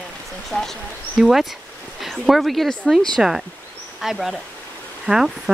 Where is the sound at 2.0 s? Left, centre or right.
Centre.